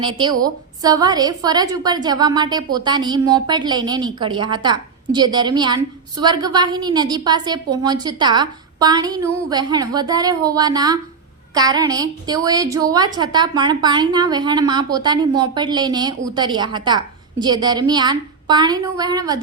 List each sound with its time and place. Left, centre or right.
0.0 s a woman's voice: centre